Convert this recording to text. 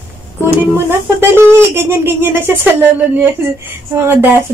Kunin mo na ako, dali. Ganyan-ganyan na siya sa lolo niya. Mga.